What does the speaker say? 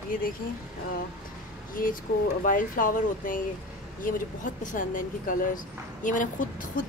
ये देखें, ये इसको वाइल्ड फ्लावर होते हैं, ये मुझे बहुत पसंद है इनके कलर्स। ये मैंने खुद।